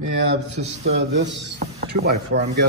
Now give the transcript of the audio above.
Yeah, it's just this 2x4, I'm guessing.